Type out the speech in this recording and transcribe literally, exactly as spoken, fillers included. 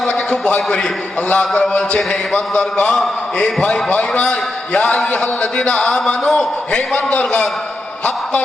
আল্লাহকে খুব ভয় করি। আল্লাহ তাআলা বলছেন, হে ঈমানদারগণ, এই ভয় ভয় নয়। ইয়া আইয়ুহাল্লাযীনা আমানু, হে ঈমানদারগণ, হাক্কা।